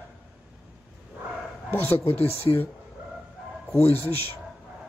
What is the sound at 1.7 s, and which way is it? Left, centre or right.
Speech, left.